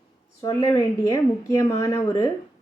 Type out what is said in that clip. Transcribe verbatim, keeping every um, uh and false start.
சொல்ல வேண்டிய முக்கியமான ஒரு.